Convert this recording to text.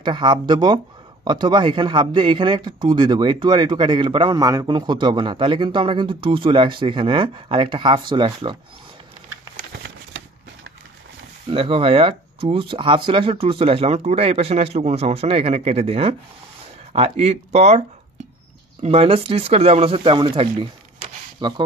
একটা হাফ দেবো, অথবা এখানে হাফ দিয়ে এখানে একটা টু দিয়ে দেবো। এই টু আর এই টু কেটে গেলে পরে আমার মানের কোনো ক্ষতি হবে না। তাহলে কিন্তু আমরা কিন্তু টু চলে আসছে এখানে, হ্যাঁ, আর একটা হাফ চলে আসলো। দেখো ভাইয়া, টু হাফ চলে আসলো, টু চলে আসলো। আমরা টুটা এই পাশে না আসলে কোনো সমস্যা নেই, এখানে কেটে দিই, হ্যাঁ। আর এরপর মাইনাস টি স্কোয়ার যেমন আছে তেমনই থাকবি, লক্ষ্য।